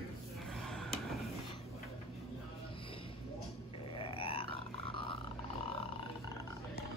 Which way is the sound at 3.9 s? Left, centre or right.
Centre.